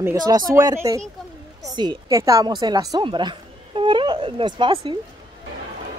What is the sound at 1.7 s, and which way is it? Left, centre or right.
Music, centre.